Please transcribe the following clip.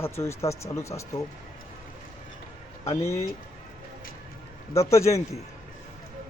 हा 24 तास चालूच असतो आणि दत्तजयंती.